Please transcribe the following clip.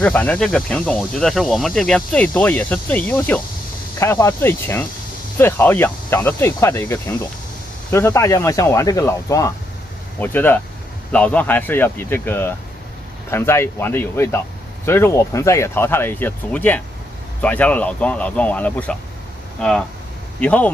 反正这个品种，我觉得是我们这边最多也是最优秀、开花最勤、最好养、长得最快的一个品种。所以说大家们像玩这个老桩啊，我觉得老桩还是要比这个盆栽玩的有味道。所以说我盆栽也淘汰了一些，逐渐转向了老桩，老桩玩了不少啊。以后。